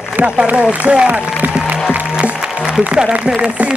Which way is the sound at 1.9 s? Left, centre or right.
Right.